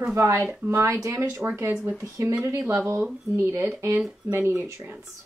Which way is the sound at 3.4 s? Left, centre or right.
Right.